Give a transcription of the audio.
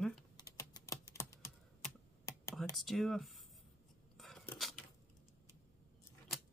Let's do a